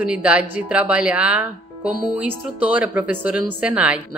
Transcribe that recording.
Oportunidade de trabalhar como instrutora, professora no Senai.